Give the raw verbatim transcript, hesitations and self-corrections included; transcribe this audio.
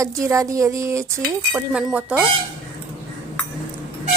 জিরা দিয়ে দিয়েছি পরিমাণ মতো।